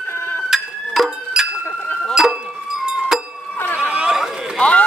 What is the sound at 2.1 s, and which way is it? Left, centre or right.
Music, centre.